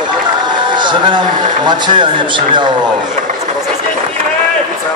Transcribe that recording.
Żeby nam Macieja nie przewiało.